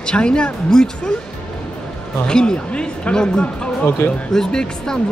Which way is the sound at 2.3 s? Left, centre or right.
Left.